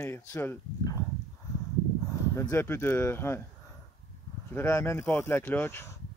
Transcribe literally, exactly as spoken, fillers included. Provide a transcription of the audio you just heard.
Tout seul. Donne un peu de. Ouais. Je le ramène, il part avec la clutch.